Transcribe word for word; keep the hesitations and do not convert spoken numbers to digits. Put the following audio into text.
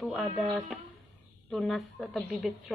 Ada tunas atau bibit.